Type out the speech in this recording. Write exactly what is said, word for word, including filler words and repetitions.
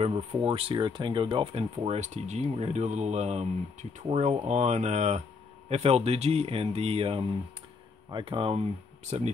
November four Sierra Tango Golf N four S T G. We're going to do a little um, tutorial on uh, F L Digi and the um, ICOM seventy.